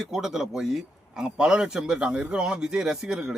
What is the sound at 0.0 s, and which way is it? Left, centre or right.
Speech, centre.